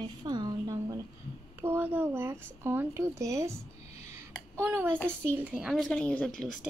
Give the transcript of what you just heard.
I found. I'm gonna pour the wax onto this. Oh no, where's the seal thing? I'm just gonna use a glue stick.